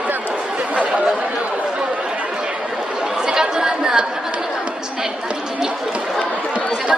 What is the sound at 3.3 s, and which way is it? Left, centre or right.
Chatter, right.